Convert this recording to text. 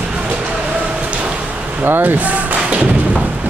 Nice.